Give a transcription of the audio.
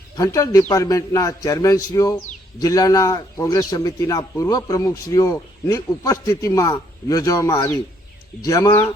ફંટલ ડિપાર્ટમેન્ટના ચેરમેનશ્રીઓ, જિલ્લાના કોંગ્રેસ સમિતિના પૂર્વ પ્રમુખશ્રીઓની ઉપસ્થિતિમાં યોજવામાં આવી, જેમાં.